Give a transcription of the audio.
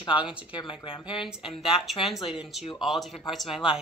Chicago and took care of my grandparents, and that translated into all different parts of my life.